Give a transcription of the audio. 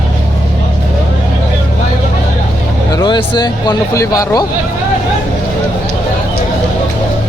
রয়েছে কর্ণফুলী 12।